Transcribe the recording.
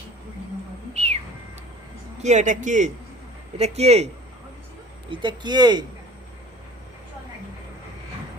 কে এটা? কে এটা? কে এটা? কে?